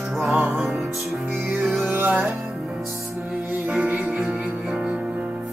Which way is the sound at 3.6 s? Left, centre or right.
Right.